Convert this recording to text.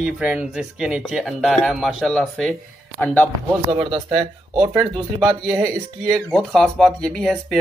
Friends, इसके नीचे अंडा है, माशाल्लाह से अंडा बहुत ज़बरदस्त है। और फ्रेंड्स दूसरी बात यह है, इसकी एक बहुत ख़ास बात यह भी है इस।